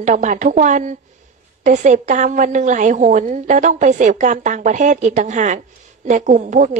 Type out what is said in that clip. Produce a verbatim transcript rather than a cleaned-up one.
ตักบาตรทุกวัน แต่เสพกามวันหนึ่งหลายหนแล้วต้องไปเสพกามต่างประเทศอีกต่างหากในกลุ่มพวกนี้